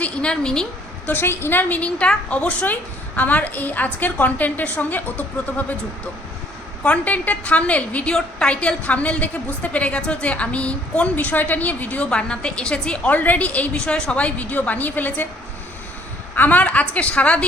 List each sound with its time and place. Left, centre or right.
0.0 s a woman's voice: centre
1.0 s a woman's voice: left
6.8 s a woman's voice: centre
16.3 s a woman's voice: left